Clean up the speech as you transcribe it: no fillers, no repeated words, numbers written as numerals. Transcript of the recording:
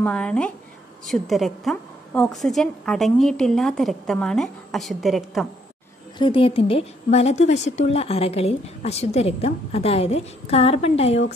ശുദ്ധരക്തം. Oxygen അടങ്ങിയിട്ടില്ലാത്ത രക്തമാണ് അശുദ്ധരക്തം. ഹൃദയത്തിൻ്റെ വലതുവശത്തുള്ള അറകളിൽ അശുദ്ധരക്തം, അതായത് കാർബൺ.